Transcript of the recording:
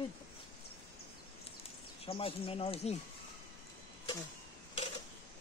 Deixa mais um menorzinho.